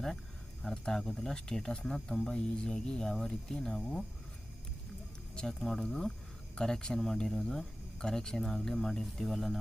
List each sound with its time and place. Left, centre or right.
0.7 s speech: centre
5.3 s speech: centre